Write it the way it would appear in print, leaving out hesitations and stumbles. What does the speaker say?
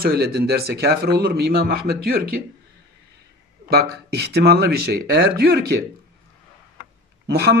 Söyledin derse kafir olur mu? İmam Ahmed diyor ki bak ihtimalli bir şey. Eğer diyor ki Muhammed